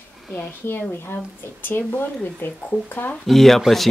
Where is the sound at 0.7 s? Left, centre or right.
Left.